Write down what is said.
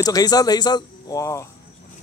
續起身，起身，哇！